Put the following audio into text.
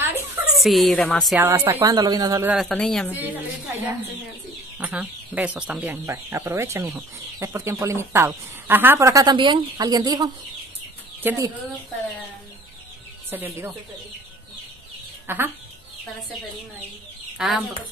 Sí, demasiado. ¿Hasta cuándo lo vino a saludar a esta niña? Sí, allá, sí. Ajá, besos también. Bye. Aproveche, mijo. Es por tiempo limitado. Ajá, por acá también. ¿Alguien dijo? ¿Quién dijo? Saludos para... Se le olvidó. Ajá. Para Seferina ahí. Ah,